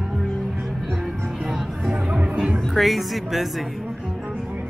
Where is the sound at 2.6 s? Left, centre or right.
Centre.